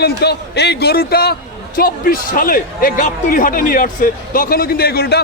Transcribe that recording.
তো এই গরুটা 24 সালে এই গাবতলী হাটে নিয়ে আসছে, তখনও কিন্তু এই গরুটা।